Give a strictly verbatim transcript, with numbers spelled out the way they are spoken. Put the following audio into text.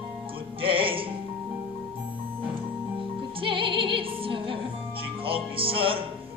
Good day. Good day, sir. She called me sir.